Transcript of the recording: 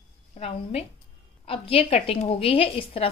Round में। अब ये कटिंग हो गई है इस तरह।